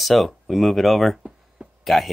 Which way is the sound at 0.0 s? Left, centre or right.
Centre.